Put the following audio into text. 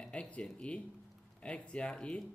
x 减1，x 加1。